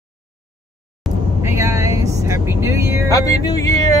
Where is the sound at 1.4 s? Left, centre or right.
Centre.